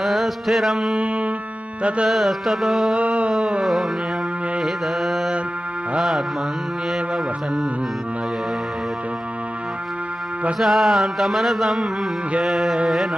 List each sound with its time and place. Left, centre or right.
0.0 s music: centre
0.9 s music: right
2.0 s music: centre
3.0 s a sound: right
4.6 s mantra: centre
10.6 s music: centre